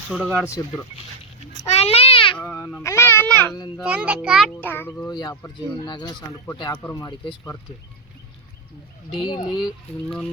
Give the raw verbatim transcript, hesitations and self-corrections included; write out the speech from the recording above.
ಸುಡುಗಾಡ್ಸಿದ್ರು. ನಮ್ಮ ತಾತ ಕಾಲದಿಂದ ನಾವು ದುಡ್ದು ವ್ಯಾಪಾರ ಜೀವನದಾಗ ಸಣ್ಣ ಪುಟ್ಟ ವ್ಯಾಪಾರ ಮಾಡ್ಕೇಸಿ ಬರ್ತೀವಿ ಡೈಲಿ. ಇನ್ನೊಂದು.